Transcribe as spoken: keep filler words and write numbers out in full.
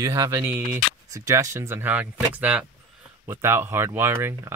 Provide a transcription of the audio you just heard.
Do you have any suggestions on how I can fix that without hardwiring?